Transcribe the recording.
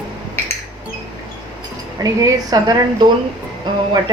आणि हे साधारण 2 वाट्या.